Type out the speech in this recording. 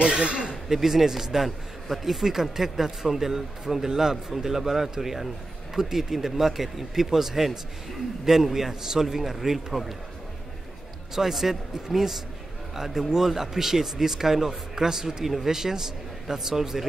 The business is done. But if we can take that from the lab, from the laboratory, and put it in the market, in people's hands, then we are solving a real problem. So I said it means the world appreciates this kind of grassroots innovations that solves the